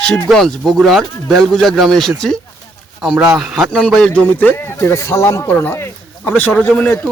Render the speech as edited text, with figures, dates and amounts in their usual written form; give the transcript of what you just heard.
শিবগঞ্জ বগুড়ার বেলগুজা গ্রামে এসেছি আমরা হান্নান ভাইয়ের জমিতে, যেটা সালাম করোনা। আমরা সরজমিনে একটু